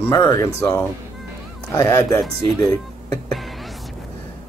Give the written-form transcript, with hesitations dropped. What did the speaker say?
American song. I had that CD.